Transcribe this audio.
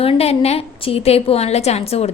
അതുകൊണ്ട് തന്നെ ചീത്തയായി പോകാനുള്ള ചാൻസ് കൂടുതൽ.